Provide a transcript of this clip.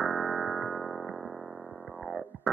(no speech)